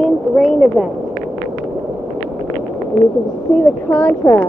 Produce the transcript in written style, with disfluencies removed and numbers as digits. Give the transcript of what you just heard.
Rain event. And you can see the contrast.